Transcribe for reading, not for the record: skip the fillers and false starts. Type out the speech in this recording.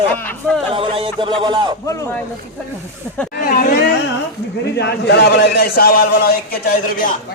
चला बोला, एक जबला बोला. चला बोला, इकडे सहा वाल बोला, 41 रुपया.